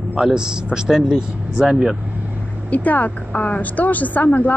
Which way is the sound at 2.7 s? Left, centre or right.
Left.